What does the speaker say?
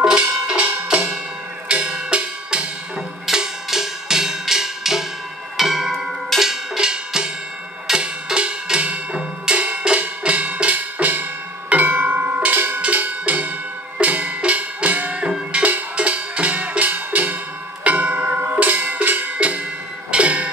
(no speech)